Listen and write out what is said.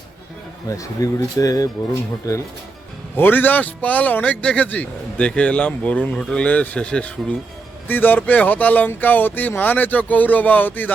মানে শিলিগুড়িতে বরুণ হোটেল। হরিদাস পাল অনেক দেখেছি, দেখে এলাম বরুণ হোটেলের শেষে শুরু। অতি দর্পে হতালঙ্কা অতি মানে চ কৌরবা অতি।